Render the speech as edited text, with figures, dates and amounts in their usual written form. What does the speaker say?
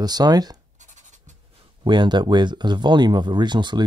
The side, we end up with the volume of original solution.